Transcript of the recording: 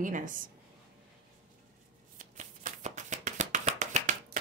Venus.